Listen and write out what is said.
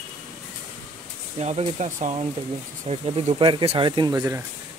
यहाँ पे कितना शांत है सोसाइटी। अभी दोपहर के 3:30 बज रहे हैं।